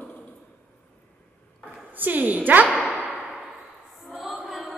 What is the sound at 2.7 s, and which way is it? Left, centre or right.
Whip, right.